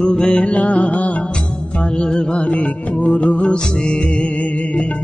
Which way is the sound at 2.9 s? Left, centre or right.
Left.